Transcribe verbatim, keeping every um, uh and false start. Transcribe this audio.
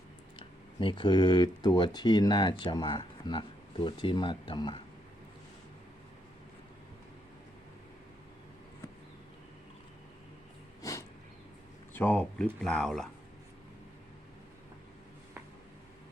นี่คือตัวที่น่าจะมานะตัวที่มาจะมา ชอบหรือเปล่าล่ะ